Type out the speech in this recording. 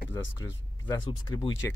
Zasubskrybujcie.